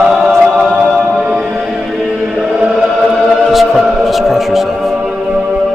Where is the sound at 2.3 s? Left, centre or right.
Centre.